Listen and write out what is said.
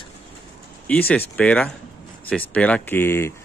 Y se espera que